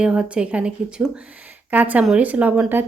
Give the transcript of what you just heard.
হচ্ছে এখানে কিছু কাঁচামরিচ। লবণটা।